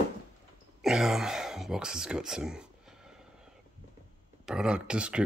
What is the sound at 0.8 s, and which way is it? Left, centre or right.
Speech, centre.